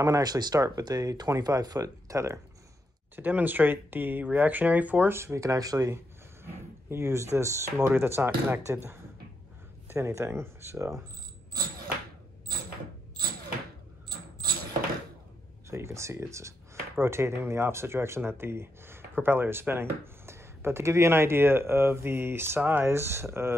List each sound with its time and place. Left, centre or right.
0.0 s speech: right
0.6 s speech: right
3.2 s speech: right
5.4 s speech: right
6.4 s speech: right
15.7 s speech: right
22.8 s speech: right